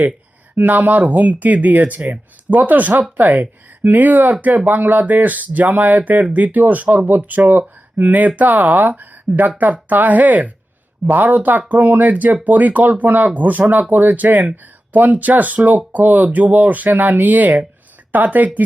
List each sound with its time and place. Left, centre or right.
0.5 s speech: right